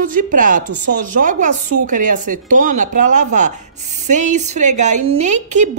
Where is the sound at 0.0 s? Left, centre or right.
Right.